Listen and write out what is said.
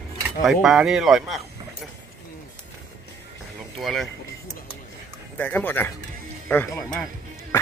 ไตปลานี่อร่อยมากนะ ลงตัวเลย แดกกันหมดอ่ะ อร่อยมาก